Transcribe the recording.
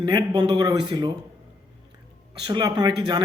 Net বন্ধ করা হয়েছিল। আসলে আপনারা কি জানেন?